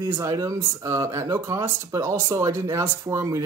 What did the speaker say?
These items at no cost, but also I didn't ask for them. We